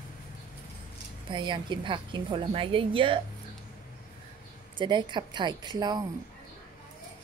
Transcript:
พยายามกินผักกินผลไม้เยอะๆ จะได้ขับถ่ายคล่อง